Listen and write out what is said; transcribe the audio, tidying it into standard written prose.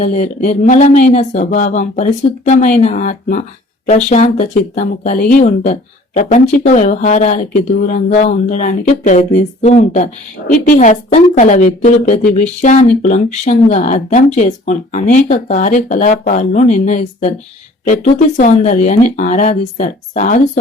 నిర్మలమైన స్వభావం, పరిశుద్ధమైన ఆత్మ, ప్రశాంత చిత్తము కలిగి ఉంటారు. ప్రపంచిక వ్యవహారాలకి దూరంగా ఉండడానికి ప్రయత్నిస్తూ ఉంటారు. ఇట్టి హస్తం కల వ్యక్తులు ప్రతి విషయాన్ని కులంక్షంగా అర్థం చేసుకొని అనేక కార్యకలాపాలను నిర్ణయిస్తారు. ప్రకృతి సౌందర్యాన్ని ఆరాధిస్తారు. సాధు.